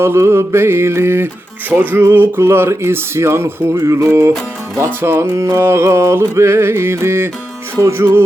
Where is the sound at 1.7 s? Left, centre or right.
Right.